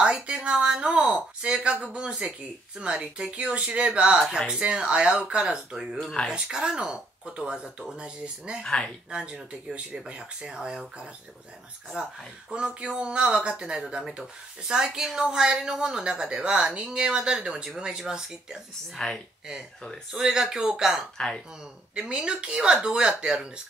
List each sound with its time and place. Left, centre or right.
0.0 s speech: right
8.6 s speech: centre
9.1 s speech: right
18.9 s speech: centre
20.1 s speech: centre